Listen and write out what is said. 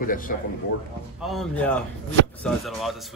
Put that stuff on the board. Yeah, we emphasized that a lot this